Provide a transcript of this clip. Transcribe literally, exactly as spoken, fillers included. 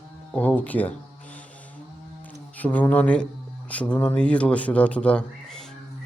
Уголки. Щоб воно не, щоб воно не їздило сюди-туди.